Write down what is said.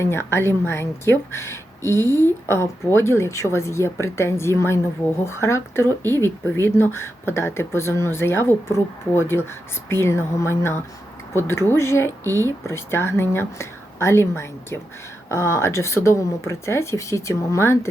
Аліментів і поділ, якщо у вас є претензії майнового характеру, і відповідно подати позовну заяву про поділ спільного майна подружжя і про стягнення аліментів. Адже в судовому процесі всі ці моменти.